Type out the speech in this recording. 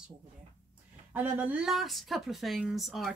Haul video. And then the last couple of things are